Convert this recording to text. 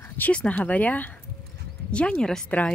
Честно говоря, я не расстраиваюсь.